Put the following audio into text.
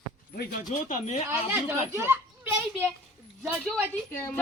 ભાઈ, જજો તમે. આબરૂ અલ્યા જજો. કાઢશો. બે બે જજો વધી.